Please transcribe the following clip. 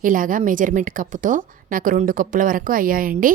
ఇలాగా మెజర్మెంట్ కప్పుతో నాకు 2 కప్పుల వరకు అయ్యాయండి.